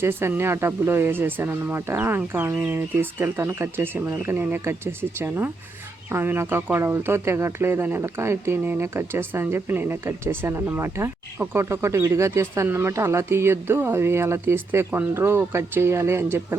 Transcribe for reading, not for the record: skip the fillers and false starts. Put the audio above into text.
చేసి అన్నీ ఆ టబ్బులో వేసేసాను అనమాట. ఇంకా ఆమె నేను తీసుకెళ్తాను కట్ చేసేయమని నేనే కట్ చేసి ఇచ్చాను. ఆమె నాకు ఆ కొడవలతో తెగట్లేదు అని ఇటు నేనే కట్ చేస్తానని చెప్పి నేనే కట్ చేశాను అనమాట. ఒక్కొక్కటి విడిగా తీస్తాను అనమాట. అలా తీయొద్దు, అవి అలా తీస్తే కొనరు, కట్ చేయాలి అని చెప్పి.